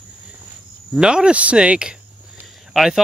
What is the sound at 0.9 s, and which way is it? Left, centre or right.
Speech, centre.